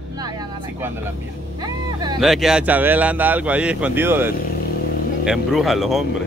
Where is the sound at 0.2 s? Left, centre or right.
Centre.